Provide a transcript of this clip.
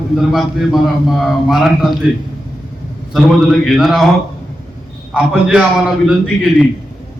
विदर्भातले, महाराष्ट्रातले सर्वजण घेणार आहोत. आपण जे आम्हाला विनंती केली.